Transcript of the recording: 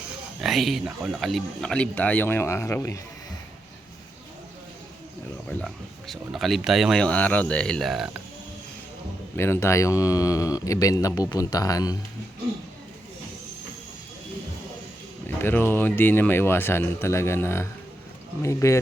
Ay, nako, nakalib tayo ngayong araw eh. Pero okay lang. So, nakalib tayo ngayong araw dahil meron tayong event na pupuntahan. Eh, pero hindi na maiwasan talaga na may very